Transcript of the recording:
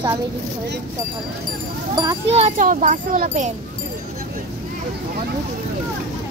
Strawberry ফাবেরি সব ভালো। বাঁশিও আছে, আবার বাঁশিওয়ালা পেন।